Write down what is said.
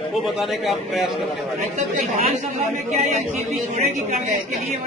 वो बताने का हम प्रयास करने वाले हैं। विधानसभा में क्या एनसीपी छोड़ेगी कांग्रेस के लिए?